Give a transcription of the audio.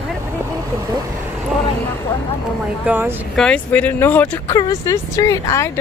Oh my gosh, guys, we don't know how to cross the street. I